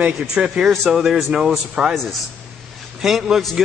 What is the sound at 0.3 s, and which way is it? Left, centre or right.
Speech, centre.